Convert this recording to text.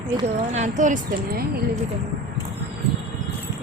ಇದು ನಾನು ತೋರಿಸ್ತೇನೆ ಇಲ್ಲಿ ವಿಡಿಯೋ.